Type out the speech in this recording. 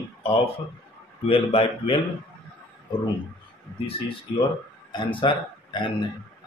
of 12 by 12 room. This is your answer and.